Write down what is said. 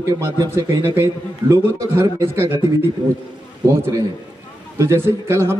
के माध्यम से कहीं ना कहीं लोगों तक हर मैच का गतिविधि पहुंच रहे हैं। तो जैसे कि कल हम।